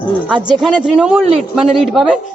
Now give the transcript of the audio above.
আর যেখানে তৃণমূল লিড, মানে লিড পাবে।